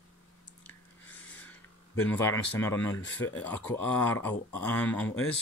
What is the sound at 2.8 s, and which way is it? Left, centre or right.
Speech, left.